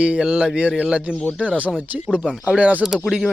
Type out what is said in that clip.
எல்லா வேர் எல்லாத்தையும் போட்டு ரசம் வச்சு கொடுப்பாங்க. அப்படியே ரசத்தை குடிக்க.